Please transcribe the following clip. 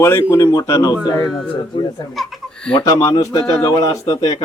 जवळही कोणी मोठा नव्हता. मोठा माणूस त्याच्या जवळ असता तर.